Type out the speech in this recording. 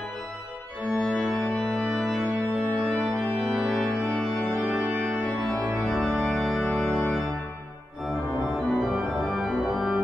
(no speech)